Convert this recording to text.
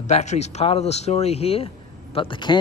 The battery's part of the story here, but the